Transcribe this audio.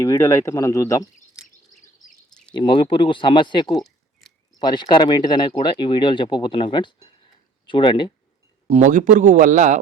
ఈ వీడియోలో అయితే మనం చూద్దాం. ఈ మొగిపురుగు సమస్యకు పరిష్కారం ఏంటిదనేది కూడా ఈ వీడియోలో చెప్పబోతున్నాం ఫ్రెండ్స్. చూడండి, మొగిపురుగు వల్ల